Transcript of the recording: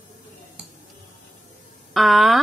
A.